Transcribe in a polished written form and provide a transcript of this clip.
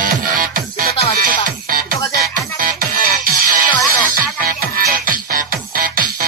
Dito ta, dito ta. Dito ka, Jet. Dito, dito.